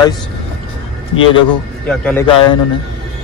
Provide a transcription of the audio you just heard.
ये देखो क्या क्या लेकर आया इन्होंने।